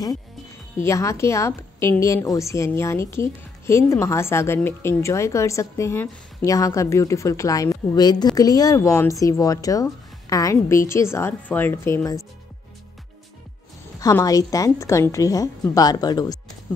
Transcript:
हैं। यहाँ के आप इंडियन ओशियन यानी कि हिंद महासागर में एंजॉय कर सकते हैं। यहाँ का beautiful climate with clear warm sea water and beaches are world famous. हमारी 10th country है बारबाडोस।